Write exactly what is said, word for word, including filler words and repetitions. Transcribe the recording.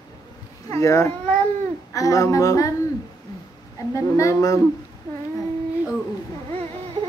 Dạ. À, mâm mâm. Mâm mâm. Ừ ừ.